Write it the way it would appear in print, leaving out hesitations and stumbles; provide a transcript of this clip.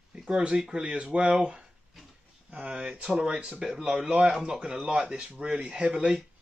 It grows equally as well. It tolerates a bit of low light. I'm not going to light this really heavily.